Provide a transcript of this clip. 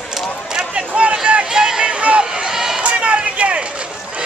If the quarterback can't be rough, put him out of the game.